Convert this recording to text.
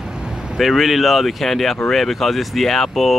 They really love the candy apple red because it's the apple.